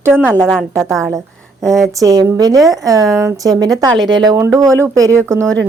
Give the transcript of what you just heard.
ഏറ്റവും നല്ലതാണ് കേട്ടോ താള്. ചേമ്പിന്റെ തളിരില കൊണ്ട് പോലും ഉപ്പേരി വെക്കുന്നവരുണ്ട്.